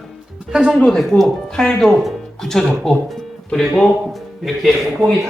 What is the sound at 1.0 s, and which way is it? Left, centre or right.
Speech, centre.